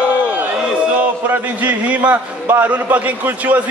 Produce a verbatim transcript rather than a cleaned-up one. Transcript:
É isso, por ordem de rima, barulho pra quem curtiu as